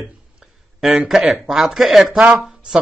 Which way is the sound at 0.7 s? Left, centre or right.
Centre.